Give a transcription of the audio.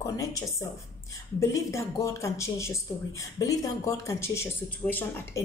Connect yourself. Believe that God can change your story. Believe that God can change your situation at any.